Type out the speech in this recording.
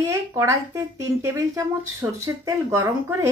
কড়াইতে 3 টেবিল চামচ সর্ষের তেল গরম করে।